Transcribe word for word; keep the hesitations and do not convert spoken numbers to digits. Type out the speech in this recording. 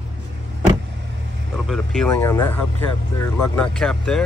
A little bit of peeling on that hubcap there, lug nut cap there.